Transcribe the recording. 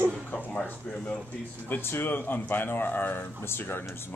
A couple of my experimental pieces. The two on vinyl are Mr. Gardner's.